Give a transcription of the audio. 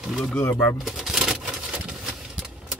You look good, baby.